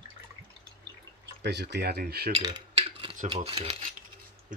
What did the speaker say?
It's basically adding sugar to vodka.